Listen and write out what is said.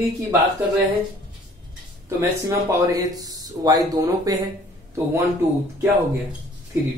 की बात कर रहे हैं तो maximum power x Y दोनों पे है, तो 1 2 क्या हो गया 3।